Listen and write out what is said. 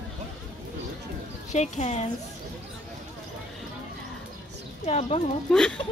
Shake hands. Yabang oh.